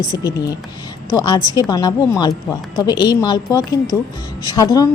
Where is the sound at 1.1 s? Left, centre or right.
Centre.